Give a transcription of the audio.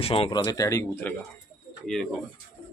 शौक कराते टैडी कबूतर का। ये देखो।